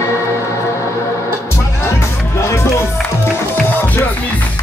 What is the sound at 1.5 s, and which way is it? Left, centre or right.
Music, left.